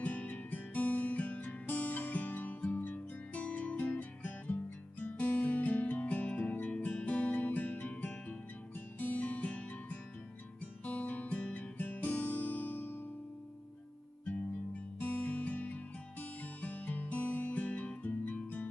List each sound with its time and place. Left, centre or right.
0.0 s guitar: left
5.0 s music: left
10.9 s guitar: left
11.8 s music: left
15.0 s music: left